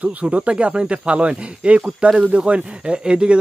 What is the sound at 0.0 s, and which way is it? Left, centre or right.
Speech, right.